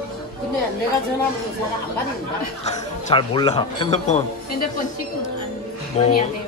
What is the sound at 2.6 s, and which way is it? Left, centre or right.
A man's voice, centre.